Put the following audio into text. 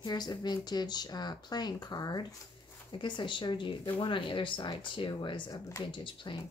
Here's a vintage playing card. I guess I showed you the one on the other side too was a vintage playing